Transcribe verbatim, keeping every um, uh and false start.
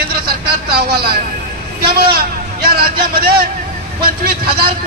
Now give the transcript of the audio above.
केंद्र सरकारचा अहवाल आहे. त्यामुळं या राज्यामध्ये पंचवीस हजार.